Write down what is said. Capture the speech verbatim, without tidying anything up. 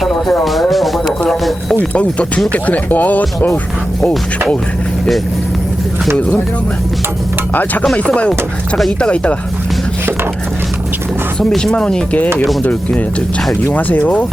어우, 어우, 또 더럽게 크네. 어, 어우, 어우, 어우, 예. 그, 선- 아, 잠깐만 있어봐요. 잠깐 이따가, 이따가. 선비 십만 원이니까 여러분들 그, 잘 이용하세요.